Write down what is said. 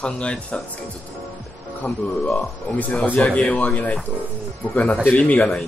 考えてたんですけど、ずっと。幹部はお店の売り上げを上げないと僕がなってる意味がない。